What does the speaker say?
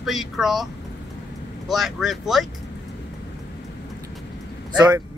Speedcraw, black red flake. So it